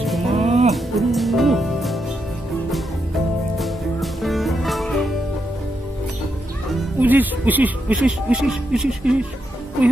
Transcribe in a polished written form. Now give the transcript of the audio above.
Cuma, aduh. Usis, usis, usis, usis, usis, usis.